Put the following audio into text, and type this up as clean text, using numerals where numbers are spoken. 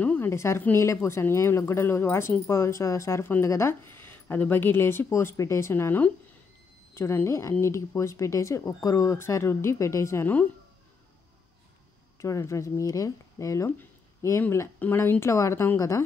అంటే సర్ఫ్ నీళ్ళే పోసాను. ఏం గుడ్డలో వాషింగ్ సర్ఫ్ ఉంది కదా, అది బకెట్లో వేసి పోసి పెట్టేసినాను. చూడండి, అన్నిటికీ పోసి పెట్టేసి ఒక్కరు ఒకసారి రుద్ది పెట్టేశాను. చూడండి ఫ్రెండ్స్, మీరే లైవ్లో ఏం మనం ఇంట్లో వాడతాం కదా.